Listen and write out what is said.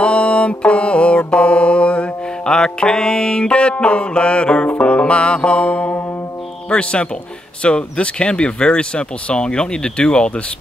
Poor boy, I can't get no letter from my home. Very simple. So this can be a very simple song. You don't need to do all this.